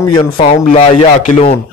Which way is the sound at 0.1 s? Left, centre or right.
Left.